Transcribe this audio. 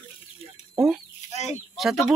Oh, 1 bulan.